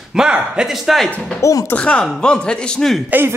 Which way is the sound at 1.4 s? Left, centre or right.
Left.